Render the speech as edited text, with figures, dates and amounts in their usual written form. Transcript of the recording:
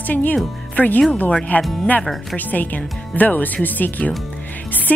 In you, for you, Lord, have never forsaken those who seek you.